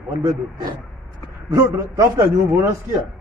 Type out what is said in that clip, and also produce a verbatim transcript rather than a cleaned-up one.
One bedroom. Bro, tuna- tafuta nyumba, unasikia?